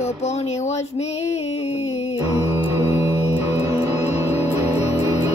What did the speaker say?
Pony watch me.